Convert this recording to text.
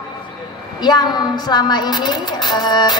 Yang selama ini.